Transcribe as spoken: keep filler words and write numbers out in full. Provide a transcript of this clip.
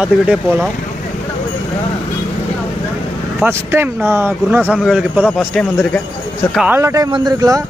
பார்த்துக்கிட்டே போகலாம். First time நான் குருநாதசாமி கோயிலுக்கு இப்போ தான் ஃபஸ்ட் டைம் வந்திருக்கேன். ஸோ காலைல டைம் வந்திருக்கலாம்.